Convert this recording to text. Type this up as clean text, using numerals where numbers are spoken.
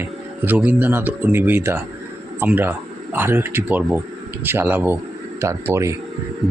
রবীন্দ্রনাথ ও নিবেদিতা আমরা আরও একটি পর্ব চালাবো তারপরে।